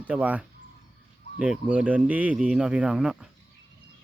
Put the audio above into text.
แต่ว่า เลขเบอร์เดินดีดีเนาะพี่น้องเนาะ